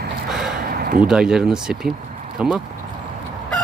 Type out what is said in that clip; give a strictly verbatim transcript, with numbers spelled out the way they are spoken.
Buğdaylarını sepeyim. Tamam.